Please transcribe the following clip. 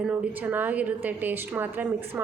ನೋಡಿ, ಚೆನ್ನಾಗಿರುತ್ತೆ ಟೇಸ್ಟ್ ಮಾತ್ರ. ಮಿಕ್ಸ್.